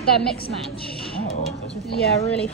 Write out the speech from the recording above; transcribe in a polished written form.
They're mixed match. Oh, those are fun. Yeah, really.